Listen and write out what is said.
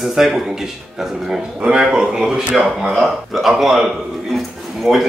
Să stai cu ochii închiși ca să-l primești. Rămâi acolo, că mă duc și iau acum, da? Acum mă uit.